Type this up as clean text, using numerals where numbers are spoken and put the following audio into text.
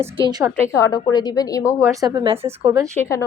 Screenshot রেখে order করে দিবেন। ইমো হোয়াটসঅ্যাপে মেসেজ করবেন, সেখানে।